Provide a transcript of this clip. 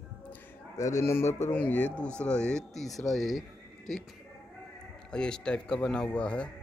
पहले नंबर पर रूम ये, दूसरा ये, तीसरा ये, ठीक। और ये इस टाइप का बना हुआ है।